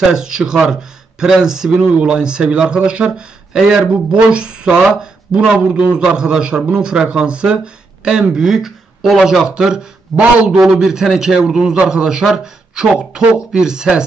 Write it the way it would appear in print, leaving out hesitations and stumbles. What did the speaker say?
Ses çıkar prensibini uygulayın sevgili arkadaşlar. Eğer bu boşsa buna vurduğunuzda arkadaşlar bunun frekansı en büyük olacaktır. Bal dolu bir tenekeye vurduğunuzda arkadaşlar çok tok bir ses.